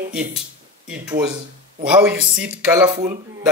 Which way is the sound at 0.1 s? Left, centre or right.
Centre.